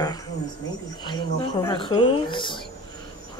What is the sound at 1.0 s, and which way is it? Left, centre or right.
Speech, centre.